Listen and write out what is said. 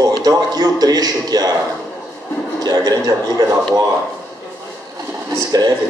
Bom, então aqui o trecho que a grande amiga da avó escreve.